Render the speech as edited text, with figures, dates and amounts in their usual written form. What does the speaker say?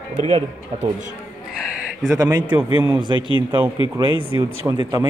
Obrigado a todos. Exatamente, ouvimos aqui então o P-Crazy, o descontentamento.